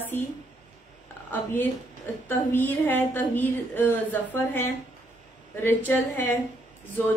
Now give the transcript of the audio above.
अब ये तहवीर है, तहवीर जफर है, रिचल है,